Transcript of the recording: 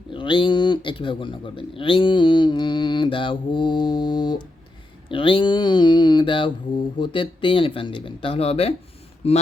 ইং একইভাবে গুণনা করবেন। ইং দাহু, ইং দাহু, হুতে তিন আলিফ টান দিবেন, তাহলে হবে।